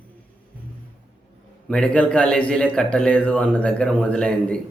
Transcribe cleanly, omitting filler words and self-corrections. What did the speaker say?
Medical కాలేజీలే కట్టలేదు అన్న దగ్గర మొదలైంది.